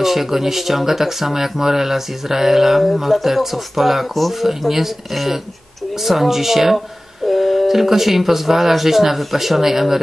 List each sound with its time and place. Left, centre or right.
0.0 s speech: centre